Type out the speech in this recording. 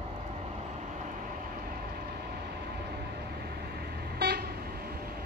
(no speech)